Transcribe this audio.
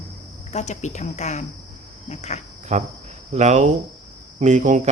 ก็จะปิดทำการ นะคะ ครับ แล้ว มีโครง